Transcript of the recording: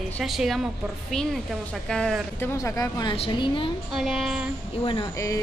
Ya llegamos por fin, estamos acá con Angelina. Hola. Y bueno,